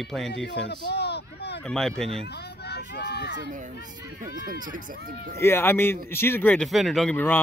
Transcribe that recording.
Playing defense, in my opinion. She gets in there and takes out the girl. Yeah, I mean, she's a great defender, don't get me wrong.